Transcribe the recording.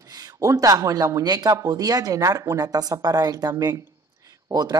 Un tajo en la muñeca podía llenar una taza para él también. Otra.